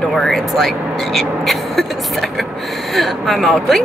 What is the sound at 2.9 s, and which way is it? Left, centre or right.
Speech, centre.